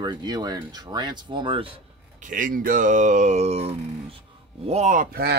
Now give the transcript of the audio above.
Reviewing Transformers Kingdoms Warpath.